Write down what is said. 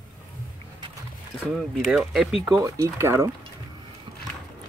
Este es un video épico y caro.